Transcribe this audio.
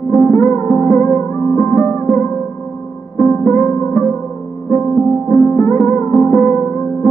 (no speech)